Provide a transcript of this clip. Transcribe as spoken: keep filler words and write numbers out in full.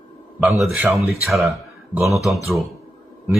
বাংলাদেশ আওয়ামী লীগ ছাড়া গণতন্ত্র।